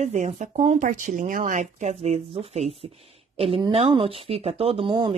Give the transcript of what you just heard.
Presença, compartilhem a live, porque às vezes o Face, ele não notifica todo mundo.